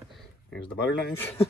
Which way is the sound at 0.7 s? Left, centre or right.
Left.